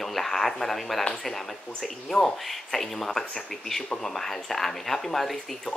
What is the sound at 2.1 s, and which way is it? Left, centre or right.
Speech, centre.